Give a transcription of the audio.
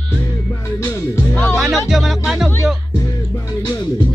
Manok, Jo, manok, manok, Jo.